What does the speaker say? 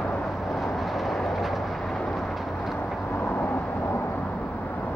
(no speech)